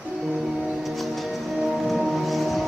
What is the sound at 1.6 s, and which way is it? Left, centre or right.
Music, centre.